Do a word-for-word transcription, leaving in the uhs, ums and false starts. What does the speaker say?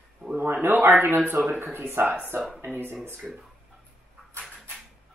But we want no arguments over the cookie size, so I'm using the scoop.